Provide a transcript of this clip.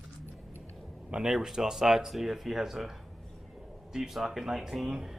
My neighbor's still outside to see if he has a deep socket 19.